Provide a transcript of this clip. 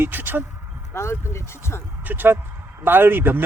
추천? 마을 분들 추천. 추천? 마을이 몇 명?